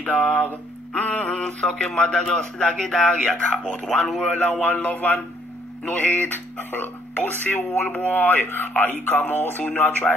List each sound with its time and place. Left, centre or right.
0.0 s speech: left
6.2 s speech: left